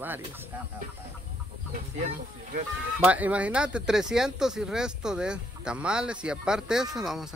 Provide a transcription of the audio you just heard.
Varios. 300 y resto. Va, imagínate, 300 y resto de tamales. Y aparte eso, vamos a